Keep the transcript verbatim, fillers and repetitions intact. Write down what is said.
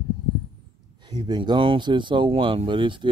He been gone since oh one, but it's still.